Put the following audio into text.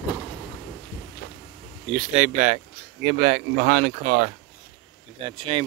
You stay back. Get back behind the car. Get that chain.